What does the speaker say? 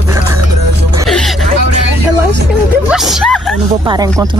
Eu acho que não tem puxar. Eu não vou parar enquanto